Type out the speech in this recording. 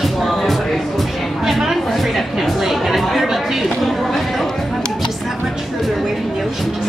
Yeah, but I'm straight up Kent Lake, and I'm 32. Just that much further away from the ocean. Just